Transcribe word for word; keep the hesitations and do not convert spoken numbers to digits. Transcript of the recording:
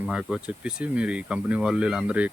మాకు చెప్పేసి మీరు ఈ కంపెనీ వాళ్ళు వీళ్ళందరూ.